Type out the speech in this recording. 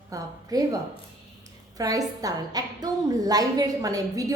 বাপরে বাপ, প্রাইস দাঁড়ান, একদম লাইভের মানে ভিডিও।